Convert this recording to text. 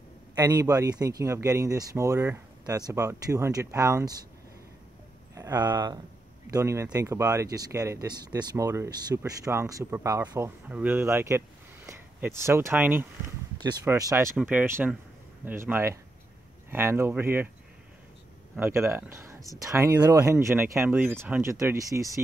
Anybody thinking of getting this motor that's about 200 pounds, don't even think about it, just get it. This motor is super strong, super powerful. I really like it. It's so tiny. Just for a size comparison, there's my hand over here. Look at that. It's a tiny little engine. I can't believe it's 130cc.